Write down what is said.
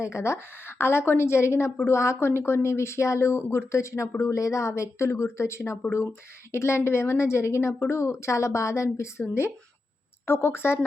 కదా! అలా కొన్ని జరిగినప్పుడు, ఆ కొన్ని కొన్ని విషయాలు గుర్తొచ్చినప్పుడు, లేదా ఆ వ్యక్తులు గుర్తొచ్చినప్పుడు, ఇట్లాంటివేమన్నా జరిగినప్పుడు చాలా బాధ అనిపిస్తుంది. ఒక్కొక్కసారి.